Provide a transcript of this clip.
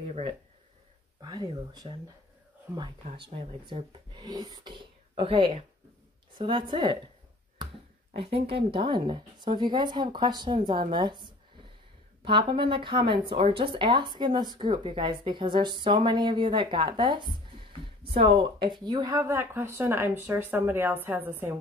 Favorite body lotion. Oh my gosh, my legs are pasty. Okay, so that's it. I think I'm done. So if you guys have questions on this, pop them in the comments or just ask in this group, you guys, because there's so many of you that got this. So if you have that question, I'm sure somebody else has the same